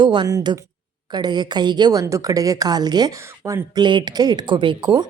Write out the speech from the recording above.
ಒಂದು ಕಡೆಗೆ ಕೈಗೆ, ಒಂದು ಕಡೆಗೆ ಕಾಲಿಗೆ, ಒಂದು ಪ್ಲೇಟ್ಗೆ ಇಟ್ಕೋಬೇಕು.